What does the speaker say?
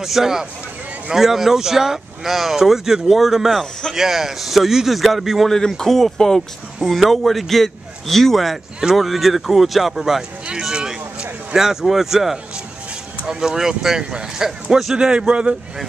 Shop. No You have no shop? No. So it's just word of mouth. Yes. So you just got to be one of them cool folks who know where to get you at in order to get a cool chopper bike. Usually. That's what's up. I'm the real thing, man. What's your name, brother? Name's